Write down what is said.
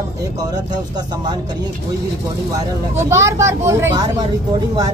एक औरत है, उसका सम्मान करिए, कोई भी रिकॉर्डिंग वायरल न करिए। वो बार बार बोल रही बार बार रिकॉर्डिंग वायरल।